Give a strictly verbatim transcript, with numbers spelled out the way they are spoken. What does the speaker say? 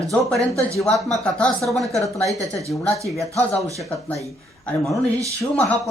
जोपर्यंत जीवात्मा कथा श्रवण करत नाही, त्याच्या जीवनाची व्यथा जाऊ शकत नाही. आणि म्हणून ही शिवमहापुराण.